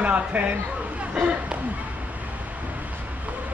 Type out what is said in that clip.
Out of 10.